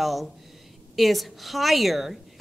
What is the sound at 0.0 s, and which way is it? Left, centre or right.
A woman's voice, centre.